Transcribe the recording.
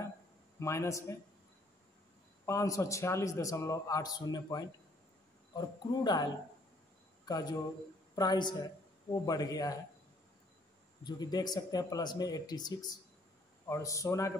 Minus में 546.80 point. और crude oil का जो प्राइस है वो बढ़ गया है, जो कि देख सकते हैं प्लस में 86। और सोना के।